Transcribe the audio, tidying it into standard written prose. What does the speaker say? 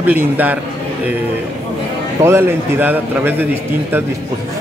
Blindar toda la entidad a través de distintas disposiciones.